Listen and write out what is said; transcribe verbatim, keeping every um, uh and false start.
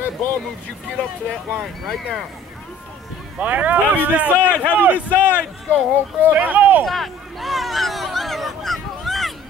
That ball moves, you get up to that line right now. Fire up. Heavy this side, heavy this side. Let's go, Holbrook. Stay low.